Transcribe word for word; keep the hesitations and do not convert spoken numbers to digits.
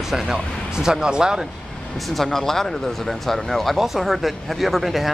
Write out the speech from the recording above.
Now, since I'm not allowed in, since I'm not allowed into those events, I don't know. I've also heard that, have you ever been to